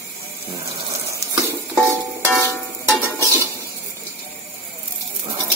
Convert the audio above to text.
Nah.